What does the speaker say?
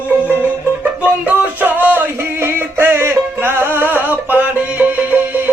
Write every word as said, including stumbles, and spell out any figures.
বন্ধু সহিতে না পারি।